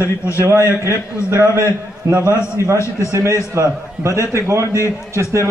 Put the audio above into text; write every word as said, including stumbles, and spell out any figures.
Да ви пожелая крепко здраве на вас и вашите семейства. Бъдете горди, че сте.